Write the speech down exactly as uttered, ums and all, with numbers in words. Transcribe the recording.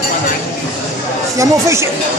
Stiamo facendo.